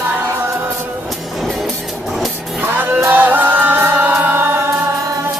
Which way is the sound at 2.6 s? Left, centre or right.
Right.